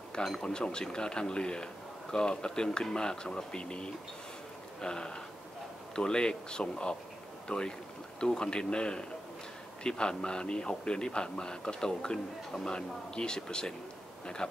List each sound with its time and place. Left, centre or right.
0.4 s a man's voice: centre